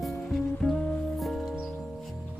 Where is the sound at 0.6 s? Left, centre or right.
Centre.